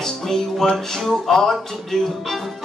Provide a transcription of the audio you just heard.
Ask me what you ought to do.